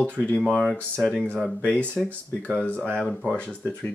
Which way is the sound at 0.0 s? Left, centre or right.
Centre.